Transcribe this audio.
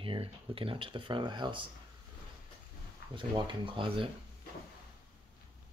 Here, looking out to the front of the house with a walk-in closet.